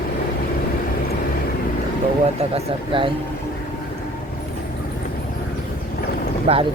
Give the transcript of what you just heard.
बघू आता कसं काय. बारीक.